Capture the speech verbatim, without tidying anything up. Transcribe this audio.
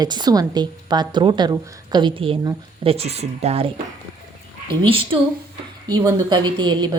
ರಚಿಸುವಂತೆ ಪಾತ್ರೋಟರು ಕವಿತೆಯನ್ನು ರಚಿಸಿದ್ದಾರೆ. ಇವಿಷ್ಟು ಈ ಒಂದು ಕವಿತೆಯಲ್ಲಿ.